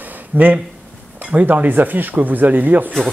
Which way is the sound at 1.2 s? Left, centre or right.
Right.